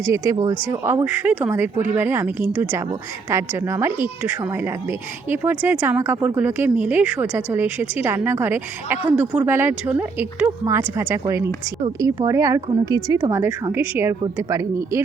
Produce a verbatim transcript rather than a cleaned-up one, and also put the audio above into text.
যেতে বলছো, অবশ্যই তোমাদের পরিবারে আমি কিন্তু যাব, তার জন্য আমার একটু সময় লাগবে। এ পর্যায়ে জামা কাপড়গুলোকে মেলে সোজা চলে এসেছি রান্নাঘরে। এখন দুপুরবেলার জন্য একটু মাছ ভাজা করে নিচ্ছি। তো এরপরে আর কোনো কিছুই তোমাদের সঙ্গে শেয়ার করতে পারিনি। এর।